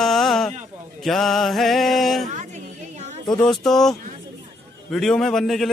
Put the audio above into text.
क्या है। तो दोस्तों वीडियो में बनने के लिए।